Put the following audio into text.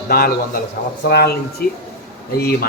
1400 సంవత్సరాల నుంచి ఈ.